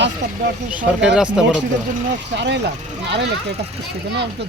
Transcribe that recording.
সরকারি রাস্তা বরাদ্দ। মসজিদের জন্য 2.5 লাখ, 2.5 লাখ টাকা কাজ করছে কেন? আমি তো।